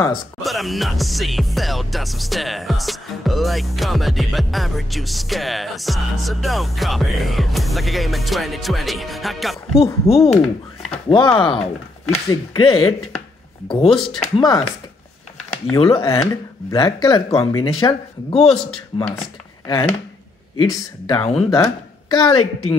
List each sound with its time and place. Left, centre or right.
0.4 s music: centre
9.8 s speech: left
10.4 s speech: centre
11.1 s speech: centre
15.7 s speech: centre
21.1 s speech: centre